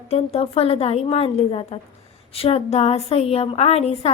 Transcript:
अत्यंत फलदायी मानले जातात. श्रद्धा, संयम आणि.